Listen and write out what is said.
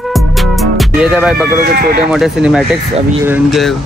ये थे भाई बकरों के छोटे मोटे सिनेमैटिक्स। अभी इनके।